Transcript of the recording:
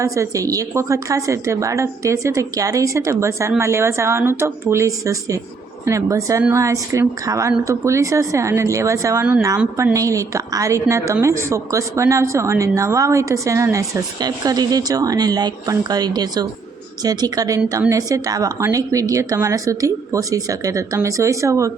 છે. એક વખત ખાશે તે બાળક તે છે તે ક્યારેય છે તે બજારમાં લેવા જવાનું તો ભૂલી જ જશે અને બજારનું આઈસ્ક્રીમ ખાવાનું તો ભૂલી જશે અને લેવા જવાનું નામ પણ નહીં લે. તો આ રીતના તમે ચોક્કસ બનાવજો અને નવા હોય તો ચેનલને સબસ્ક્રાઈબ કરી દેજો અને લાઇક પણ કરી દેજો, જેથી કરીને તમને છે તો આવા અનેક વિડીયો તમારા સુધી પહોંચી શકે. તો તમે જોઈ શકો.